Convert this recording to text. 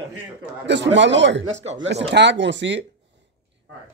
This for my lawyer. Let's go. Let's go. Ty gonna see it. All right.